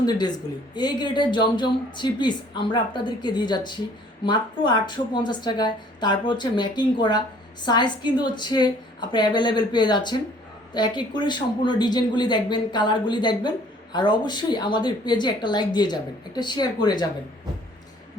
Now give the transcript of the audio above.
ড্রেসগুলি এই গ্রেডের জমজম three piece আমরা আপনাদেরকে দিয়ে যাচ্ছি মাত্র 850 টাকায়। তারপর হচ্ছে ম্যাকিং করা, সাইজ কিন্তু হচ্ছে আপনি অ্যাভেলেবেল পেয়ে যাচ্ছেন। তো এক এক করে সম্পূর্ণ ডিজাইনগুলি দেখবেন, কালারগুলি দেখবেন, আর অবশ্যই আমাদের পেজে একটা লাইক দিয়ে যাবেন, একটা শেয়ার করে যাবেন।